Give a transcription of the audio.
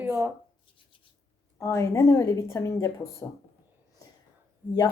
Aynen öyle, vitamin deposu.